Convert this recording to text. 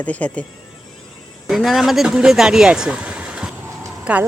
সাথে সাথে। এনারা আমাদের দূরে দাঁড়িয়ে আছে। কারো।